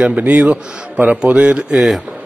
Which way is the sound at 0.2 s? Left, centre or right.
Right.